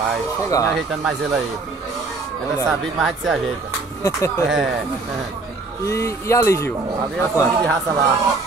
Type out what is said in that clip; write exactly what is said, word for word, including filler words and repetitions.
Vai chegar. Me ajeitando mais ele aí. Ele é sabido, mas a gente se ajeita. É. E, e ali, Gil? Ali é o de raça lá.